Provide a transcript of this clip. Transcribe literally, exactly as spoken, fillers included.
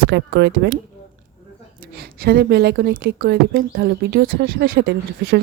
Subscribe করে দিবেন, সাথে বেল আইকনে ক্লিক করে দিবেন, তাহলে ভিডিও ছাড়ার সাথে সাথে নোটিফিকেশন।